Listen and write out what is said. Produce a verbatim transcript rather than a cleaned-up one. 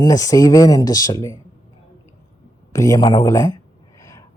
என்ன செய்வேன் என்று சொல்லி. பிரியமானவர்களே.